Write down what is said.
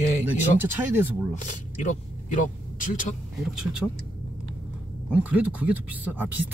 근데 진짜 차에 대해서 몰라. 1억 7천? 1억 7천? 아니 그래도 그게 더 비싸. 아, 비슷.